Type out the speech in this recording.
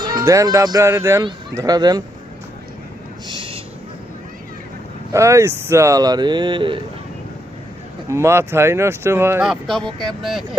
দেন ডাবডারে দেন, ধরা দেন। এই সালা রে, মাথায় নষ্ট ভাই। খাবো কেমনে?